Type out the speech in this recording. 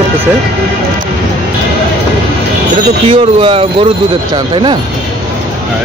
করতেছে। এটা তো পিওর গরুর দুধের চা, তাই না?